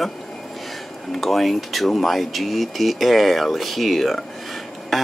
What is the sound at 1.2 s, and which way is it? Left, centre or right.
Speech, centre.